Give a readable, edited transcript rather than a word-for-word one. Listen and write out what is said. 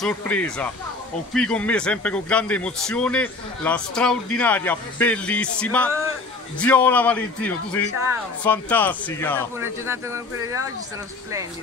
Sorpresa, ho qui con me, sempre con grande emozione, la straordinaria, bellissima Viola Valentino. Tu sei Ciao. Fantastica. Dopo una giornata come quella di oggi sono splendida.